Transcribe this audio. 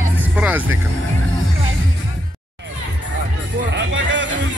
С праздником!